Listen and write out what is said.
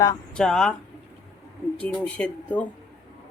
চা, ডিম সেদ্ধ।